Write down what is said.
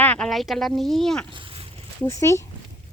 รากอะไรกันละเนี่ย ดูสิ